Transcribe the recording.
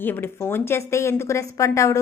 ఈవిడ ఫోన్ చేస్తే ఎందుకు రెస్పాండ్ అవడు?